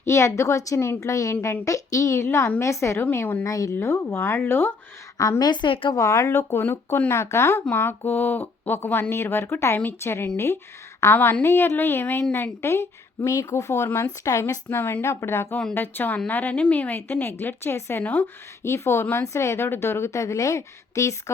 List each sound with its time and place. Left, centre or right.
0.0 s speech: left
3.4 s speech: left
3.8 s speech: left
5.4 s a woman's voice: left
6.0 s speech: left
18.0 s speech: centre
18.6 s speech: left